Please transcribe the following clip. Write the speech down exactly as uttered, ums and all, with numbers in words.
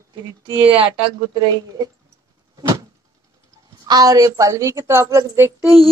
प्रीति ये आटा गूंथ रही है। और ये पल्लवी के तो आप लोग देखते ही।